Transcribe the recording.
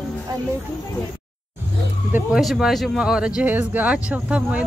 É meio que inteiro. Depois de mais de uma hora de resgate, é o tamanho.